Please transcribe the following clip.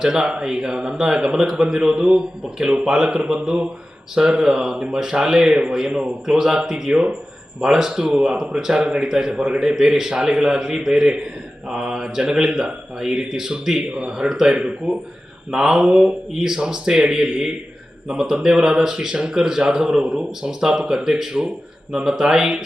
ಜನ ಈಗ ನನ್ನ ಗಮನಕ್ಕೆ ಬಂದಿರೋದು, ಕೆಲವು ಪಾಲಕರು ಬಂದು, ಸರ್, ನಿಮ್ಮ ಶಾಲೆ ಏನು ಕ್ಲೋಸ್ ಆಗ್ತಿದೆಯೋ, ಭಾಳಷ್ಟು ಅಪಪ್ರಚಾರ ನಡೀತಾ ಇದೆ ಹೊರಗಡೆ, ಬೇರೆ ಶಾಲೆಗಳಾಗಲಿ ಬೇರೆ ಜನಗಳಿಂದ ಈ ರೀತಿ ಸುದ್ದಿ ಹರಡ್ತಾ ಇರಬೇಕು. ನಾವು ಈ ಸಂಸ್ಥೆಯ ಅಡಿಯಲ್ಲಿ ನಮ್ಮ ತಂದೆಯವರಾದ ಶ್ರೀ ಶಂಕರ್ ಜಾಧವ್ರವರು ಸಂಸ್ಥಾಪಕ ಅಧ್ಯಕ್ಷರು, ನನ್ನ ತಾಯಿ.